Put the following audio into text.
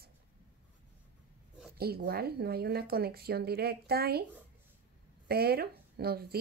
Igual, no hay una conexión directa ahí, pero nos